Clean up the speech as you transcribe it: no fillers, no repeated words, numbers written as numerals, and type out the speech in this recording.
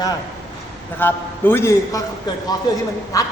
ได้ นะครับดูให้ดีก็เกิดคอเสื้อที่มันรัด